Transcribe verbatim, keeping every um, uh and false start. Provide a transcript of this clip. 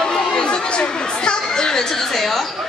네, 소민 씨 stop을 외쳐주세요.